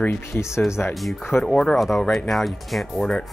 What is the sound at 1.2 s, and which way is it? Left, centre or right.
Speech, left.